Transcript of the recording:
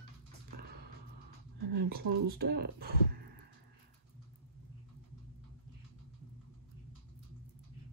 And then closed up.